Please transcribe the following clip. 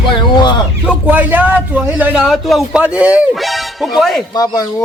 શું કોઈ લ્યા, તું અહીં લઈને આવ્યો તું આ ઉપાધિ? હું કોઈ?